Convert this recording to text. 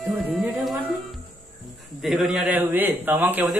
එතකොට දෙවෙනියට ඇහුවානේ? දෙවෙනියට ඇහුවේ තමන් කැමති.